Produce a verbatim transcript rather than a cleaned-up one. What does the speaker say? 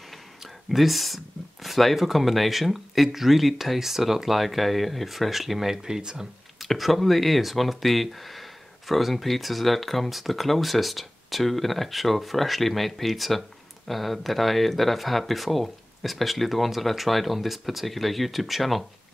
This flavor combination, it really tastes a lot like a, a freshly made pizza. It probably is one of the frozen pizzas that comes the closest to an actual freshly made pizza uh, that I that I've had before, especially the ones that I tried on this particular YouTube channel.